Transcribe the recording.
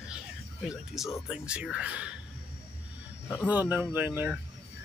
There's like these little things here. A little gnome thing there.